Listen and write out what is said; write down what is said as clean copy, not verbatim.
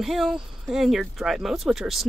Hill, and your drive modes, which are